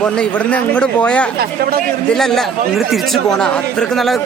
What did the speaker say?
ഒന്ന് ഇവിടുന്ന് അങ്ങോട്ട് പോയ ഇതിലല്ല ഇങ്ങോട്ട് തിരിച്ചു പോണ, അത്രക്ക് നല്ല.